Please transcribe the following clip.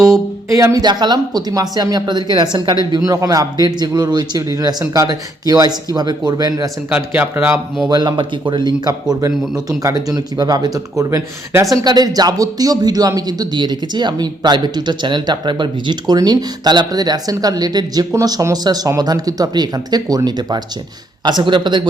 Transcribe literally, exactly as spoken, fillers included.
তো এই আমি দেখালাম, প্রতি মাসে আমি আপনাদেরকে রেশন কার্ডের বিভিন্ন রকমের আপডেট যেগুলো রয়েছে, ration card KYC কীভাবে করবেন, রেশন কার্ডকে আপনারা মোবাইল নাম্বার কী করে লিঙ্ক আপ করবেন, নতুন কার্ডের জন্য কীভাবে আবেদন করবেন, রেশন কার্ডের যাবতীয় ভিডিও আমি কিন্তু দিয়ে রেখেছি। আমি প্রাইভেট টিউটার চ্যানেলটা আপনারা একবার ভিজিট করে নিন, তাহলে আপনাদের ration card related যে কোনো সমস্যার সমাধান কিন্তু আপনি এখান থেকে করে নিতে পারছেন। আশা করি আপনাদের।